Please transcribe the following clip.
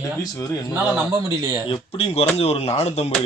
Piece வெறும் 800. என்னால நம்ப முடியலையே. எப்படியும் குறைஞ்ச ஒரு 450.